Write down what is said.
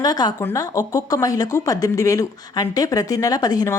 కాకుండా ఒక్కొక్క మహిళకు 18,000 అంటే ప్రతి నెల 1500.